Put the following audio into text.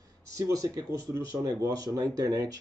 Se você quer construir o seu negócio na internet,